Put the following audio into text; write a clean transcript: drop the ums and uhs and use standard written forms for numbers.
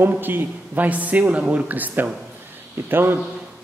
Como que vai ser o namoro cristão. Então,